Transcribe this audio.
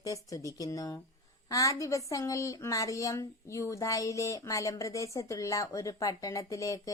സ്തുതിക്കുന്നു. ആ ദിവസങ്ങളിൽ മറിയം യൂദായിലെ മലമ്പ്രദേശത്തുള്ള ഒരു പട്ടണത്തിലേക്ക്